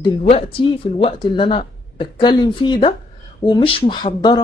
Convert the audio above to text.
دلوقتي في الوقت اللي أنا بتكلم فيه ده ومش محضرة.